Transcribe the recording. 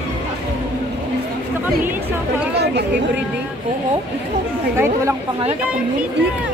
Ito kami sa Everyday. Oo. Kahit walang pangalan, ako yun.